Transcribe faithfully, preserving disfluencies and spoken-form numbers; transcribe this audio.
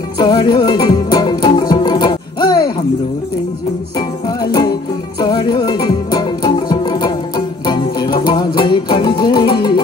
चढ्यो हिमाल। हाम्रो तेन्जिङ शेर्पाले चढ्यो हिमाल। धम्केर बाजै खैजेडी।